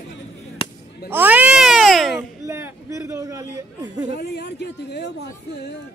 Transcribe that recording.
ओए! ले, फिर दो खा लिए। चल यार, जीत गए हो बस।